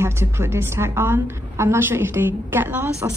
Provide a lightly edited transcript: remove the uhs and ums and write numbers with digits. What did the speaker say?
Have to put this tag on. I'm not sure if they get lost or